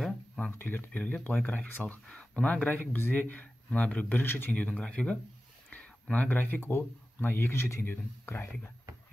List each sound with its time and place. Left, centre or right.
0.6 s speech: left
2.0 s speech: centre
2.4 s speech: left